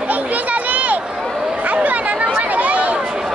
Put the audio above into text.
Hey, Darling, I feel another one again.